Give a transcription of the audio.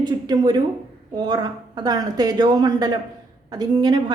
ചുറ്റും ഒരു ഓറ, അതാണ് തേജോമണ്ഡലം. അതിങ്ങനെ.